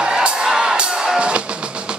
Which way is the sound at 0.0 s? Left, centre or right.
Right.